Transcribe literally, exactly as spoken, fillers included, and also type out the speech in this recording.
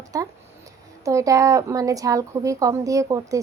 তো এটা মানে ঝাল খুবই কম দিয়ে করতে।